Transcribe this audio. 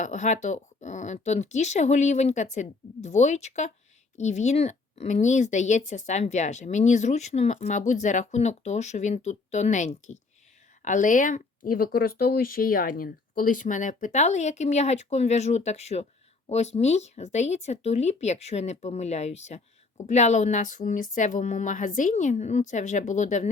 Набагато тонкіше голівонька, це двоєчка, і він, мені здається, сам в'яже. Мені зручно, мабуть, за рахунок того, що він тут тоненький. Але і використовую ще й Анін. Колись мене питали, яким я гачком в'яжу, так що ось мій, здається, туліп, якщо я не помиляюся. Купляла у нас у місцевому магазині, ну, це вже було давненько.